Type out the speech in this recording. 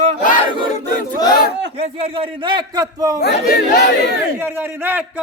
కేసీఆర్ గారి నాయకత్వం, కేసీఆర్ గారి నాయకత్వం.